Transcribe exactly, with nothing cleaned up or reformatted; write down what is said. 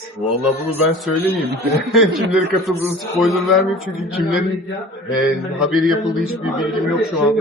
Vallahi bunu ben söylemeyeyim. Kimlerin katıldığını spoiler vermeyeyim çünkü kimlerin e, haberi yapıldığı hiçbir bilgim yok şu anda.